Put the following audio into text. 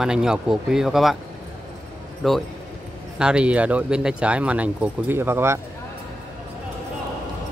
Màn ảnh nhỏ của quý vị và các bạn. Đội Na Rì là đội bên tay trái màn ảnh của quý vị và các bạn.